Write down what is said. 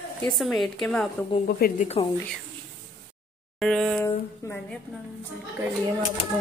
ये समेट के मैं आप लोगों को फिर दिखाऊंगी। और मैंने अपना रूम सेट कर लिया, मैं आप लोगों।